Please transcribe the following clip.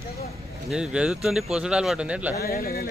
ఇది బెదురుతుంది, పొసుడు అలవాటు ఉంది ఎట్లా?